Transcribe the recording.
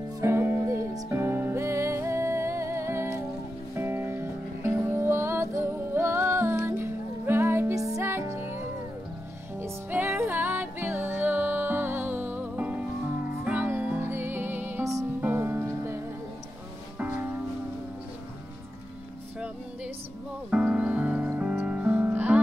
From this moment, you are the one right beside you is where I belong. From this moment on, from this moment.